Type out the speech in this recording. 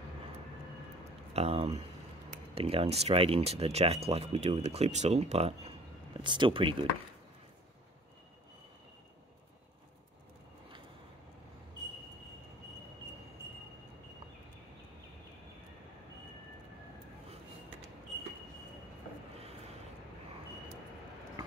Than going straight into the jack like we do with the Clipsal, but it's still pretty good.